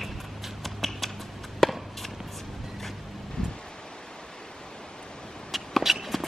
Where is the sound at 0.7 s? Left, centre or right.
Centre.